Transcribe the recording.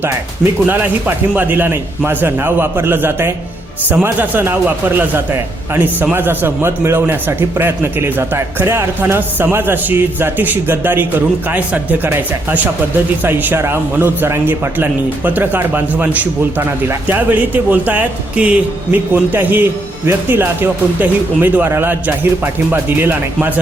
आहे. मी कुणालाही पाठिंबा दिला नाही. माझं नाव वापरलं जात आहे, समाजाचं नाव वापरलं जात आहे आणि समाजाचं मत मिळवण्यासाठी प्रयत्न केले जात आहेत. खऱ्या अर्थानं समाजाशी, जातीशी गद्दारी करून काय साध्य करायचं आहे, अशा पद्धतीचा इशारा मनोज जरांगे पाटलांनी पत्रकार बांधवांशी बोलताना दिला. त्यावेळी ते बोलतायत की मी कोणत्याही व्यक्तीला किंवा कोणत्याही उमेदवाराला जाहीर पाठिंबा दिलेला नाही. माझं